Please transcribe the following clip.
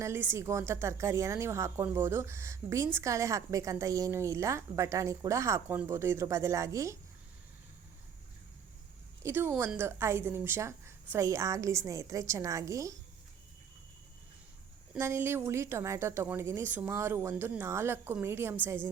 ನಲ್ಲಿ ಸಿಗುವಂಥ ತರಕಾರಿಯನ್ನು ನೀವು ಹಾಕ್ಕೊಳ್ಬೋದು. ಬೀನ್ಸ್ ಕಾಳೆ ಹಾಕಬೇಕಂತ ಏನೂ ಇಲ್ಲ, ಬಟಾಣಿ ಕೂಡ ಹಾಕ್ಕೊಳ್ಬೋದು ಇದ್ರ ಬದಲಾಗಿ. ಇದು ಒಂದು 5 ನಿಮಿಷ ಫ್ರೈ ಆಗಲಿ ಸ್ನೇಹಿತರೆ ಚೆನ್ನಾಗಿ. ನಾನಿಲ್ಲಿ ಹುಳಿ ಟೊಮ್ಯಾಟೊ ತೊಗೊಂಡಿದ್ದೀನಿ, ಸುಮಾರು ಒಂದು 4 ಮೀಡಿಯಮ್ ಸೈಜಿನ.